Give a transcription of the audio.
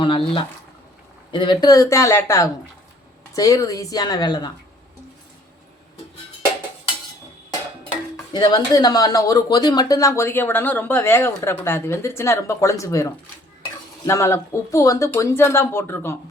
நல்லா. இது வெட்டுறதுக்கு தான் லேட்டாகும், செய்கிறது ஈஸியான வேலை தான். இதை வந்து நம்ம இன்னும் ஒரு கொதி மட்டும்தான் கொதிக்க விடணும், ரொம்ப வேக விட்டுறக்கூடாது. வெந்துருச்சுன்னா ரொம்ப குழஞ்சி போயிடும். நம்மளை உப்பு வந்து கொஞ்சம் தான் போட்டிருக்கோம்.